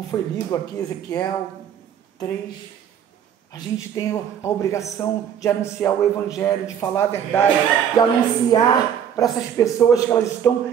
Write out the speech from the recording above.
Foi lido aqui, Ezequiel 3. A gente tem a obrigação de anunciar o Evangelho, de falar a verdade, de anunciar para essas pessoas que elas estão